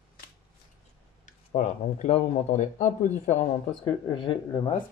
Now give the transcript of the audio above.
Voilà, donc là vous m'entendez un peu différemment parce que j'ai le masque.